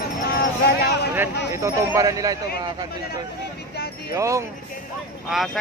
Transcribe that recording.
Ayan, itutumba na nila ito mga ka-adventure. Yung